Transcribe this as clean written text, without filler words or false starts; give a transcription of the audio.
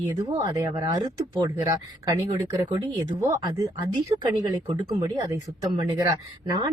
எதுவோ அதை அவர் அறுத்து போடுகிறார். கனி கொடுக்கிற கொடி எதுவோ அது அதிக கனிகளை கொடுக்கும்படி அதை சுத்தம் பண்ணுகிறார். நான்.